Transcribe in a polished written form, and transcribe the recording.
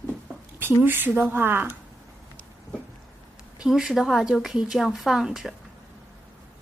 平时的话就可以这样放着。